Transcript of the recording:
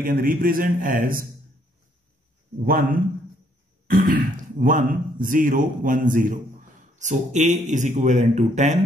We can represent as 1 1 0 1 0. So A is equivalent to 10.